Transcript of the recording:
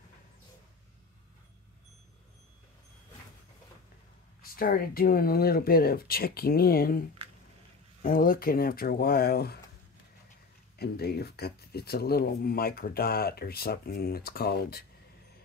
Started doing a little bit of checking in and looking after a while, and they've got, it's a little microdot or something it's called.